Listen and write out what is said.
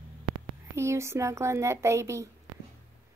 Are you snuggling that baby?